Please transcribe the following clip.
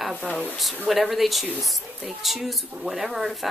About whatever they choose. They choose whatever artifact.